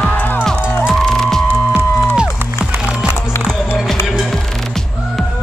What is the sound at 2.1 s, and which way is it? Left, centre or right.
Music, centre.